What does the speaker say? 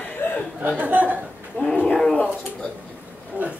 何やろ。ちょっと。うん。